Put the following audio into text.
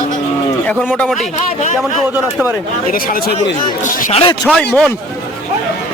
এখন মোটামুটি কেমন কি ওজন আসতে পারে? এটা 6.5 মণ আসবে। 6.5 মন।